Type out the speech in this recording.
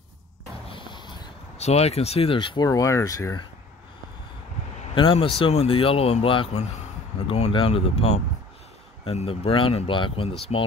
So I can see there's four wires here. And I'm assuming the yellow and black one are going down to the pump, and the brown and black one, the small